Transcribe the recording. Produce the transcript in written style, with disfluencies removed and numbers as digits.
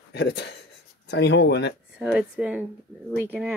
Had a tiny hole in it. So it's been leaking out.